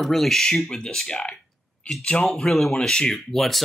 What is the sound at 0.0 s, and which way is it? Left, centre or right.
Speech, centre.